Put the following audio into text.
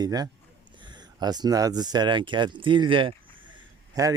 Aslında adı Serenkent değil de her